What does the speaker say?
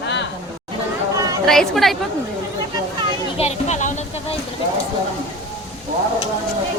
Rice కూడా అయిపోతుంది. ఈ గరిటె అలా ఉండదు కదా, ఇందులో పెట్టేసుకుందాం.